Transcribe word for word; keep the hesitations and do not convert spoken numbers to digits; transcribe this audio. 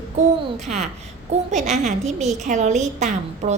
กุ้งค่ะ กุ้งเป็นอาหารที่มีแคลอรี่ต่ำโปร